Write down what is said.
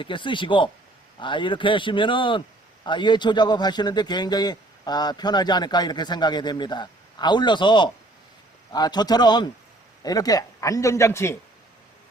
이렇게 쓰시고 이렇게 하시면은 예초 작업 하시는데 굉장히 편하지 않을까 이렇게 생각이 됩니다. 아울러서 저처럼 이렇게 안전장치.